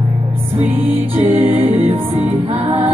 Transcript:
Sweet gypsy.